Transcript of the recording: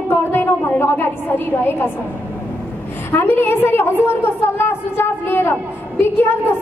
गर्दैनौँ भनेर अगाडि सरिरहेका छौँ। हामीले यसरी हजुरहरूको सल्लाह सुझाव लिएर विज्ञहरूको।